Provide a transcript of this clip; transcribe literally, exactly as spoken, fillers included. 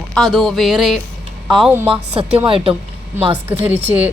അതോ വേറെ? ആ ഉമ്മ സത്യമായിട്ടും മാസ്ക് ധരിച്ച്.